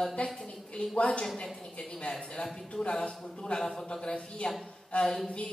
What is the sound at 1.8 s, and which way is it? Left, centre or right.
A woman's voice, left.